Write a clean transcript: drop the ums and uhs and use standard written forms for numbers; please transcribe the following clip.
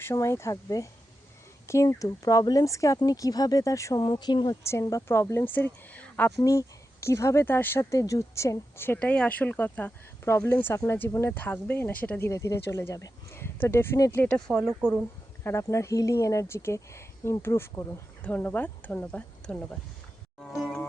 সবসময়ই থাকবে, কিন্তু প্রবলেমসকে আপনি কিভাবে তার সম্মুখীন হচ্ছেন বা প্রবলেমসের আপনি কিভাবে তার সাথে জুঝছেন, সেটাই আসল কথা। প্রবলেমস আপনার জীবনে থাকবে না সেটা ধীরে ধীরে চলে যাবে। তো ডেফিনেটলি এটা ফলো করুন আর আপনার হিলিং এনার্জিকে ইমপ্রুভ করুন। ধন্যবাদ, ধন্যবাদ, ধন্যবাদ।